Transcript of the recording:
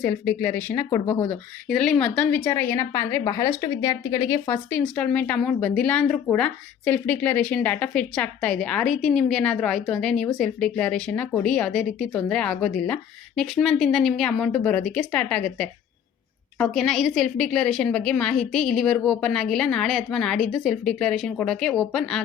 Self ಡಿಕ್ಲರೇಷನ್ನ ಕೊಡಬಹುದು. ಇದರಲ್ಲಿ ಮತ್ತೊಂದು ವಿಚಾರ ಏನಪ್ಪ ಅಂದರೆ, ಬಹಳಷ್ಟು ವಿದ್ಯಾರ್ಥಿಗಳಿಗೆ first instalment amount ಬಂದಿಲ್ಲ ಅಂದರೂ ಕೂಡ self declaration data fetch ಆಗ್ತಾ ಇದೆ. ಆ ರೀತಿ ನಿಮ್ಗೆ ಏನಾದರೂ ಆಯಿತು ಅಂದರೆ ನೀವು ಸೆಲ್ಫ್ ಡಿಕ್ಲರೇಷನ್ನ ಕೊಡಿ, ಯಾವುದೇ ರೀತಿ ತೊಂದರೆ ಆಗೋದಿಲ್ಲ. ನೆಕ್ಸ್ಟ್ ಮಂತಿಂದ ನಿಮಗೆ ಅಮೌಂಟು ಬರೋದಕ್ಕೆ ಸ್ಟಾರ್ಟ್ ಆಗುತ್ತೆ, ಓಕೆನಾ? ಇದು ಸೆಲ್ಫ್ ಡಿಕ್ಲರೇಷನ್ ಬಗ್ಗೆ ಮಾಹಿತಿ. ಇಲ್ಲಿವರೆಗೂ ಓಪನ್ ಆಗಿಲ್ಲ. ನಾಳೆ ಅಥವಾ ನಾಡಿದ್ದು ಸೆಲ್ಫ್ ಡಿಕ್ಲರೇಷನ್ ಕೊಡೋಕ್ಕೆ ಓಪನ್.